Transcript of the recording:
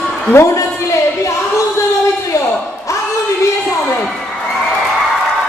მონაწილეები აღლუმზე მოვიწვიო. აღლუმი მიესალმეთ.